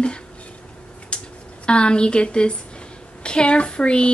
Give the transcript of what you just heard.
You get this Carefree.